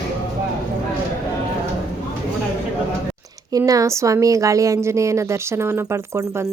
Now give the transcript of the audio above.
ಇನ್ನು ಸ್ವಾಮಿ ಗಾಳಿ ಆಂಜನೇಯನ ದರ್ಶನವನ್ನು ಪಡೆದುಕೊಂಡು ಬಂದು.